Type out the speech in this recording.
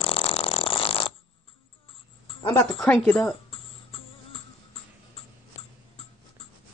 I'm about to crank it up.